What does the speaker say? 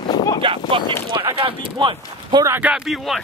Got fucking one. I got beat one. Hold on, I got beat one.